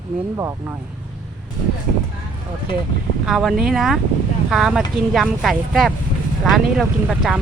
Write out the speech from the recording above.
เม้นบอกหน่อย โอเคเอาวันนี้นะ พามากินยำไก่แซ่บร้านนี้เรากินประจำ